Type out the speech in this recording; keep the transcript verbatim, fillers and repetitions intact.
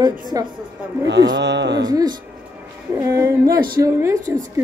Вот здесь, А. здесь, э, наш человеческий.